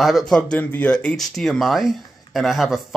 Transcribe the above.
I have it plugged in via HDMI, and I have a